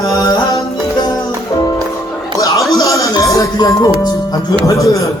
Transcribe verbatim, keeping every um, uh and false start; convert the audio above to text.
왜 아무도 안 하네? 아니, 그게 아니고 지금 반주 반주가.